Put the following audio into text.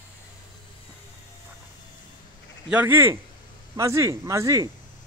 Γιώργη, μαζί, μαζί.